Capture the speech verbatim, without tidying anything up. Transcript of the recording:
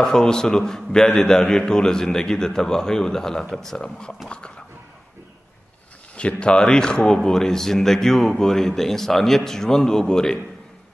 وسلو، بیا دې د هغې ټوله زندگی د تباهۍ او د هلاکت سره مخامخ کړه. چې تاریخ وګورې، زندگی وګورې، د انسانیت ژوند وګورې.